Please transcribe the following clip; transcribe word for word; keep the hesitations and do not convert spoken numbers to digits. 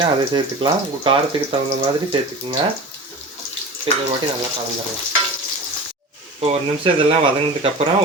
அதை சேர்த்துக்கலாம். உங்கள் காரத்துக்கு தகுந்த மாதிரி சேர்த்துக்குங்க. இப்போ இதை ஒரு வாட்டி நல்லா கலந்துடலாம். இப்போ ஒரு நிமிஷம் இதெல்லாம் வதங்கினதுக்கப்புறம்.